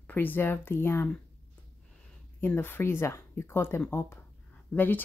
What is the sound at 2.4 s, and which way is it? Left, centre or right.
Speech, left.